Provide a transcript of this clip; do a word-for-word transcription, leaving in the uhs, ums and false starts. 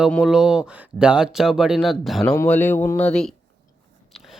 దాచబడిన ధనం వలె ఉన్నది.